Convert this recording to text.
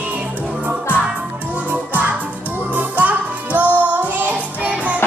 У руках, у руках, у руках, ноги.